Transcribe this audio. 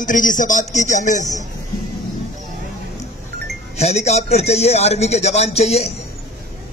मंत्री जी से बात की कि हमें हेलीकॉप्टर चाहिए, आर्मी के जवान चाहिए।